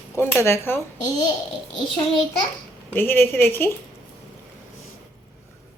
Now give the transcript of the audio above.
কোনটা দেখাও? এই যে, এই সঙ্গে এটা। দেখি দেখি দেখি।